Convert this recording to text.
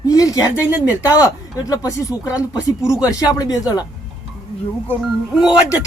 એ ઘેર જઈને જ મેલતા આવે, એટલે પછી છોકરાનું પછી પૂરું કરશે આપણે બે જણા. એવું કરું. હું અવાજ જતા.